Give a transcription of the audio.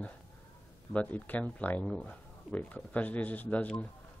But it can playing because this is doesn't.